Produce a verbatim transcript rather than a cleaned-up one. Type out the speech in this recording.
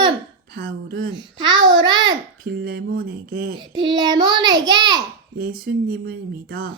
바울은 바울은 빌레몬에게 빌레몬에게 예수님을 믿어.